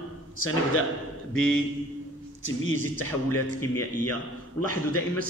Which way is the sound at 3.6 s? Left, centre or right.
Centre.